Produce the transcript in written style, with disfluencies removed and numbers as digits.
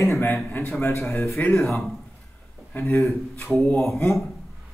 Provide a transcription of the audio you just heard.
Mand, han som altså havde fældet ham, han hed Tore Hund.